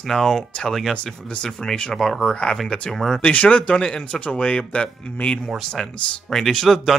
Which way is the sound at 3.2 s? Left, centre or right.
Left.